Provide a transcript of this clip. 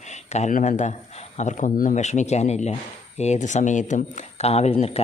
കാരണം എന്താ? അവർക്കൊന്നും വിഷമിക്കാനില്ല. ഏത് സമയത്തും കാവൽ നിൽക്കാൻ.